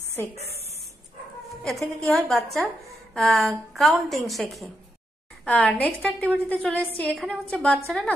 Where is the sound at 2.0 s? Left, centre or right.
Centre.